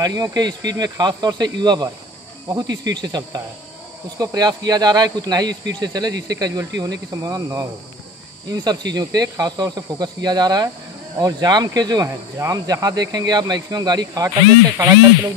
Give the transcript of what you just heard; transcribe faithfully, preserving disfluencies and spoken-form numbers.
गाड़ियों के स्पीड में खासतौर से युवा वर्ग बहुत स्पीड से चलता है, उसको प्रयास किया जा रहा है कि उतना ही स्पीड से चले जिससे कैजुअलिटी होने की संभावना न हो। इन सब चीज़ों पे खासतौर से फोकस किया जा रहा है। और जाम के जो हैं, जाम जहाँ देखेंगे आप मैक्सिमम गाड़ी खड़ा कर देते हैं, खड़ा करके लोग।